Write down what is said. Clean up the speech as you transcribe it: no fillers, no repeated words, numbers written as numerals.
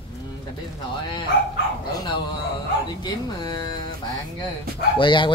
Ừ, tạm biệt điện thoại ha. Tưởng đâu đi kiếm bạn chứ. Quay ra.